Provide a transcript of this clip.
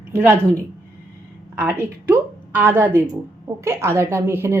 রাঁধুনি, আর একটু আদা দেব। ওকে, আদাটা আমি এখানে।